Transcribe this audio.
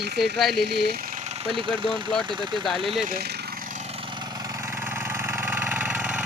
ही side राहिलेली आहे, पलीकडे दोन प्लॉट आहेत ते झालेले आहेत.